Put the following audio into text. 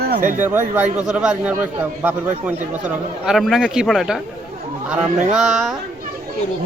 ছেলেটার বয়স 22 বছর হবে, আর ইনার বয়স, বাপের বয়স 50 বছর হবে। আরামডাঙ্গা কি পাড়া এটা? আরামডাঙ্গা।